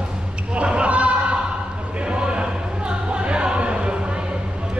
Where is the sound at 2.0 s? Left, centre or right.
Right.